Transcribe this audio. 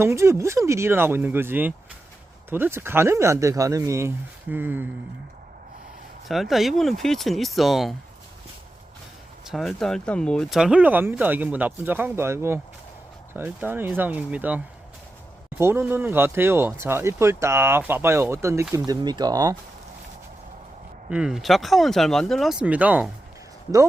경주에 무슨 일이 일어나고 있는 거지? 도대체 가늠이 안 돼, 가늠이. 자, 일단 이분은 pH는 있어. 자, 일단 뭐 잘 흘러갑니다. 이게 뭐 나쁜 작황도 아니고. 자, 일단은 이상입니다. 보는 눈은 같아요. 자, 잎을 딱 봐봐요. 어떤 느낌 듭니까? 작황은 잘 만들어놨습니다. 너무.